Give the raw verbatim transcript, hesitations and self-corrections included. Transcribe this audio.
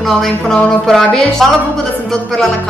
Ponovno in ponovno uporabiš. Hvala bogu, da sem to odprla na.